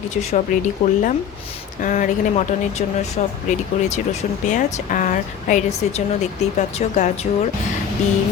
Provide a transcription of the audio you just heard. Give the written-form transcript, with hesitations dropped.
কিছু সব রেডি করলাম। আর এখানে মটনের জন্য সব রেডি করেছি, রসুন পেঁয়াজ, আর ফ্রাইড রাইসের জন্য দেখতেই পাচ্ছ গাজর, ডিম।